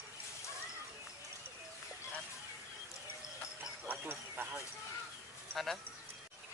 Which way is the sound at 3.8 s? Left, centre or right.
Right.